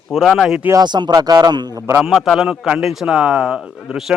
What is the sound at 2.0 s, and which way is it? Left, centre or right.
Speech, centre.